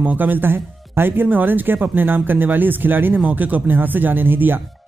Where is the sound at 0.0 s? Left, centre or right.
Right.